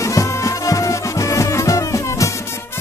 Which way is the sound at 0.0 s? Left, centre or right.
Left.